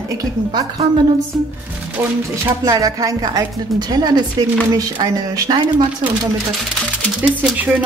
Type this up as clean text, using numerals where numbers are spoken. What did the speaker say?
Eckigen Backrahmen benutzen und ich habe leider keinen geeigneten Teller, deswegen nehme ich eine Schneidematte und damit das ein bisschen schöner